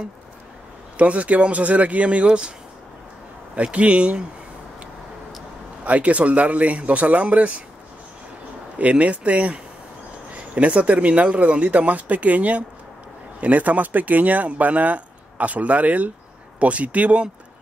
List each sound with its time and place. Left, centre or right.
0.9 s speech: right
3.5 s speech: right
5.9 s speech: right
8.7 s speech: right